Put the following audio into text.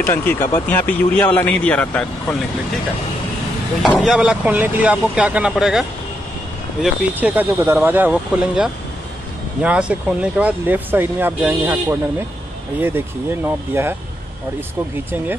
टंकी का, बट यहाँ पे यूरिया वाला नहीं दिया रहता है खोलने के लिए, ठीक है। तो यूरिया वाला खोलने के लिए आपको क्या करना पड़ेगा, ये जो पीछे का जो दरवाज़ा है वो खोलेंगे आप। यहाँ से खोलने के बाद लेफ्ट साइड में आप जाएंगे यहाँ कॉर्नर में, और ये देखिए ये नॉब दिया है और इसको खींचेंगे।